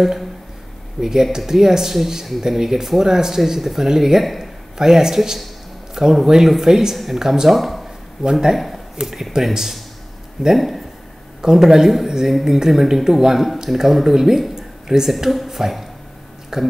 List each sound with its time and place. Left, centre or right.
1.0 s speech: centre
7.5 s speech: centre
8.2 s speech: centre
11.4 s a woman's voice: centre
14.5 s a sound: centre
15.3 s speech: centre